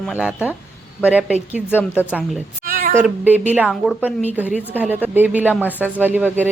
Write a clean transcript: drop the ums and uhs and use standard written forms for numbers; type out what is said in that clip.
मला आता बऱ्यापैकी जमतं चांगलंच. तर बेबीला आंघोळ पण मी घरीच घालत. बेबीला मसाजवाली वगैरे.